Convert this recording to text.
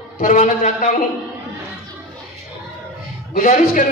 फरमाना चाहता हूँ। गुजारिश।